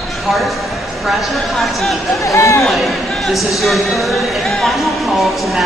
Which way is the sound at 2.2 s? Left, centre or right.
Left.